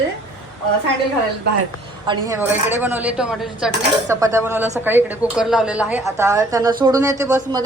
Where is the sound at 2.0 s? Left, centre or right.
Centre.